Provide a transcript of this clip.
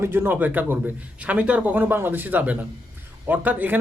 জন্য অপেক্ষা করবে, স্বামী তো আর কখনো বাংলাদেশে যাবে না। অর্থাৎ এখানে।